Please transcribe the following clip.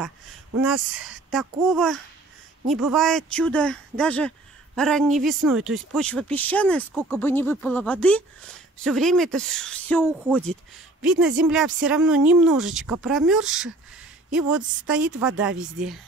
У нас такого не бывает чуда даже ранней весной. То есть почва песчаная, сколько бы ни выпало воды, все время это все уходит. Видно, земля все равно немножечко промерзшая, и вот стоит вода везде.